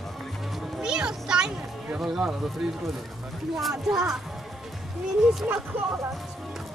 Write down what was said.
Mi ostajemo. Jednog dana do 30 godina. Ja, da. Mi nismo kola.